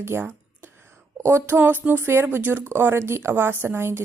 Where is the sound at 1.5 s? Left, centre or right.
Right.